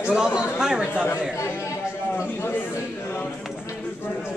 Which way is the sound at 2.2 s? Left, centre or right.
Left.